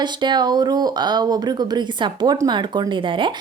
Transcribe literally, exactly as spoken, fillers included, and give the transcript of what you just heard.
ಅಷ್ಟೇ, ಅವರು ಒಬ್ರಿಗೊಬ್ರಿಗೆ ಸಪೋರ್ಟ್ ಮಾಡ್ಕೊಂಡಿದ್ದಾರೆ.